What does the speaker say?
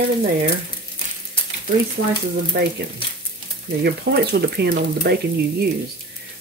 In there, 3 slices of bacon. Now your points will depend on the bacon you use.